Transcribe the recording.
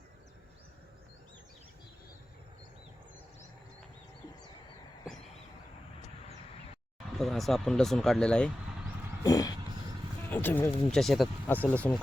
बघा, असं आपण लसूण काढलेलं आहे. तुम्ही तुमच्या शेतात असं लसूण.